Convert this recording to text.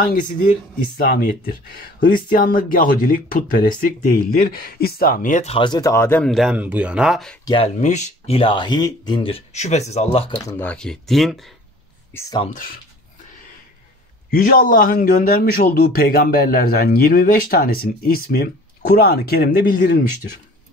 Hangisidir? İslamiyettir. Hristiyanlık, Yahudilik, putperestlik değildir. İslamiyet Hazreti Adem'den bu yana gelmiş ilahi dindir. Şüphesiz Allah katındaki din İslam'dır. Yüce Allah'ın göndermiş olduğu peygamberlerden 25 tanesinin ismi Kur'an-ı Kerim'de bildirilmiştir.